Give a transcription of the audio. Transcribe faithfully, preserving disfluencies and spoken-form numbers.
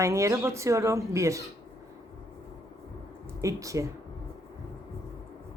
Aynı yere batıyorum. Bir, iki,